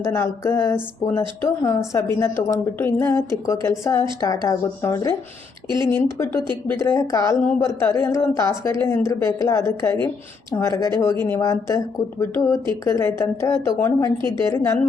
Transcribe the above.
4 ಸ್ಪೂನಷ್ಟು ಸಬೀನ ತೊಗೊಂಡ್ಬಿಟ್ಟು ಇನ್ನು ತಿಕ್ಕೋ ಕೆಲಸ ಸ್ಟಾರ್ಟ್ ಆಗುತ್ತೆ ನೋಡ್ರಿ. ಇಲ್ಲಿ ನಿಂತ್ಬಿಟ್ಟು ತಿಕ್ಬಿಟ್ರೆ ಕಾಲು ನೋವು ಬರ್ತಾವ್ರಿ. ಅಂದ್ರೆ ಒಂದು ತಾಸುಗಟ್ಟಲೆ ನಿಂದಿರ್ಬೇಕಲ್ಲ, ಅದಕ್ಕಾಗಿ ಹೊರಗಡೆ ಹೋಗಿ ನೀವಂತ ಕೂತ್ಬಿಟ್ಟು ತಿಕ್ಕಿದ್ರಾಯ್ತಂತ ತೊಗೊಂಡು ಹೊಂಟಿದ್ದೆ ರೀ. ನನ್ನ.